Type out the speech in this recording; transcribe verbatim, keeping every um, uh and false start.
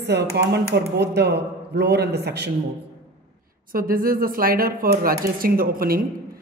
Uh, common for both the blower and the suction mode. So this is the slider for adjusting the opening.